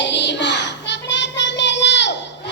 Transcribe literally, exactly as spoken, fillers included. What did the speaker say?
કપડાં તમે લાવ.